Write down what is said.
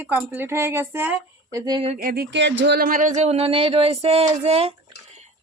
Complete হয়ে গেছে। এদিকে ঝোল আমার ওই যে উনুনে রয়েছে, এই যে।